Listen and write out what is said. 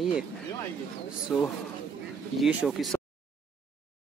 ये। सो ये शौकी।